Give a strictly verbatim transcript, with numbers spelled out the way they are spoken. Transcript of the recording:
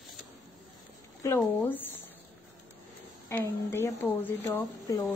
Close and the opposite of close.